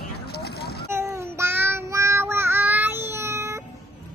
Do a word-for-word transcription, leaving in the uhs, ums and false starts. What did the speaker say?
Dana, where are you?